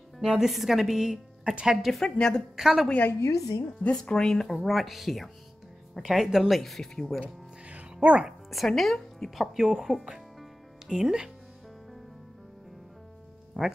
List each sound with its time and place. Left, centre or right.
0.4 s speech: centre
1.5 s speech: centre
1.9 s speech: centre
2.1 s a woman's voice: centre
2.5 s a woman's voice: centre
3.2 s a woman's voice: left
3.9 s speech: centre
6.6 s speech: centre
7.6 s music: right
8.3 s a woman's voice: centre
9.4 s a woman's voice: centre
13.5 s speech: centre